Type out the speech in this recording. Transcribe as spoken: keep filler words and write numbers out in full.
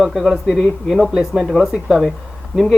ಅಂಕ ಗಳಿಸ್ತೀರಿ, ಏನೋ ಪ್ಲೇಸ್ಮೆಂಟ್ಗಳು ಸಿಗ್ತವೆ ನಿಮಗೆ.